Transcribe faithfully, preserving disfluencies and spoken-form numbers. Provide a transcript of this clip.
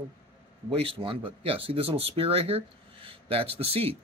Waste one, but yeah, see this little spear right here? That's the seed.